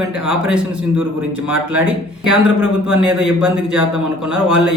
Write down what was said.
Operation Sindoor గురించి మాట్లాడి కేంద్ర ప్రభుత్వాన్ని ఏదో ఇబ్బందికి చేద్దాం అనుకున్నారు. వాళ్ళు.